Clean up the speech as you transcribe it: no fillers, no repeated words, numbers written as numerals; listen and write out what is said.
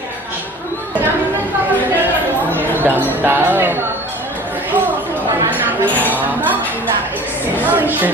Ang daming tao. Ah.